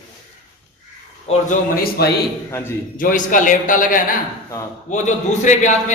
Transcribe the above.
और जो मनीष भाई, हाँ जी, जो इसका लेवटा लगा है ना, हाँ, वो जो दूसरे ब्यात में।